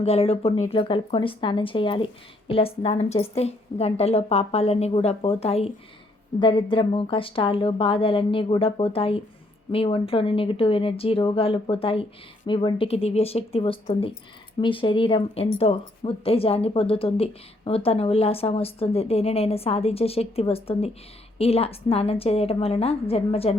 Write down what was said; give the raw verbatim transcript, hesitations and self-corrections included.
గలలుప్పు నీటిలో కలుపుకొని స్నానం చేయాలి. ఇలా స్నానం చేస్తే గంటల్లో పాపాలన్నీ కూడా పోతాయి. దరిద్రము, కష్టాలు, బాధలన్నీ కూడా పోతాయి. మీ ఒంట్లోని నెగిటివ్ ఎనర్జీ, రోగాలు పోతాయి. మీ ఒంటికి దివ్యశక్తి వస్తుంది. మీ శరీరం ఎంతో ఉత్తేజాన్ని పొందుతుంది. నూతన ఉల్లాసం వస్తుంది. దేనినైనా సాధించే శక్తి వస్తుంది. ఇలా స్నానం చేయడం వలన జన్మ జన్మ.